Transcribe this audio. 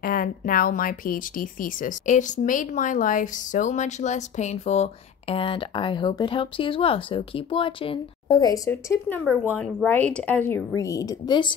and now my PhD thesis. It's made my life so much less painful, and I hope it helps you as well, so keep watching. Okay, so tip number one, write as you read. This